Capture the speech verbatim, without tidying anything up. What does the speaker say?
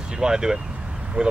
You'd wanna do it with a